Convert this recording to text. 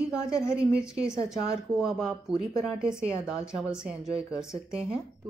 गाजर हरी मिर्च के इस अचार को अब आप पूरी पराठे से या दाल चावल से एंजॉय कर सकते हैं। तो।